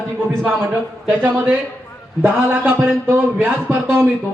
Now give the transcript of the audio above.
आर्थिक ओबीसी महामंडळ, त्याच्यामध्ये 10 लाखापर्यंत व्याज परतावा मिळतो.